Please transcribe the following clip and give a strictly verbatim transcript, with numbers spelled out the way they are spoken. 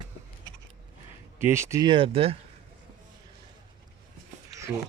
Geçtiği yerde şu.